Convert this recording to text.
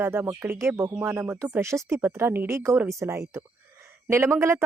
ಮಕ್ಕಳಿಗೆ ಬಹುಮಾನ ಮತ್ತು ಪ್ರಶಸ್ತಿ ಪತ್ರ ನೀಡಿ ಗೌರವಿಸಲಾಯಿತು. ನೆಲಮಂಗಲ.